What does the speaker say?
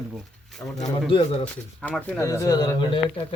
আমার 2000 আছে। আমার 3000। 2000। টাকা।